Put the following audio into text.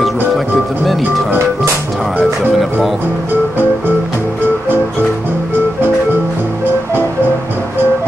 Has reflected the many times and tides of an evolving.